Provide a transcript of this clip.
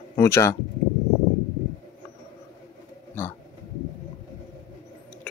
むーちゃん。な。